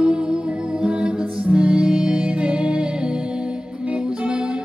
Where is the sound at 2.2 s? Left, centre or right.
Right.